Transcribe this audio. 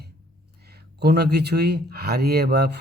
কোনো কিছুই হারিয়ে বা।